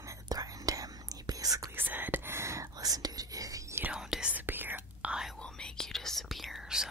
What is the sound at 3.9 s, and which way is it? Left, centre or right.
Whispering, centre.